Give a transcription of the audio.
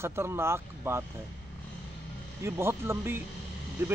खतरनाक बात है। ये बहुत लंबी डिबेट।